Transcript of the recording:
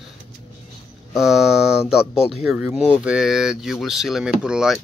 That bolt here, remove it. You will see, let me put a light.